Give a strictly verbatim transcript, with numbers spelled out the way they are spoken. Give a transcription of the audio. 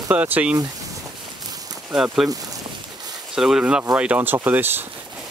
thirteen uh, plinth, so there would have been another radar on top of this.